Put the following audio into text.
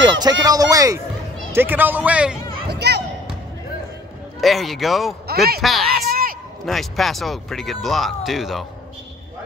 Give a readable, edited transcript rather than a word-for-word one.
Take it all the way. Take it all the way. Look out. There you go. Good pass. All right. Nice pass. Oh, pretty good block, too, though.